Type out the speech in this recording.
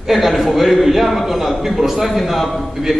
Έκανε φοβερή δουλειά με το να μπει μπροστά και να